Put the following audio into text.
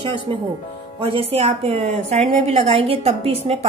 उसमें हो। और जैसे आप साइड में भी लगाएंगे तब भी इसमें।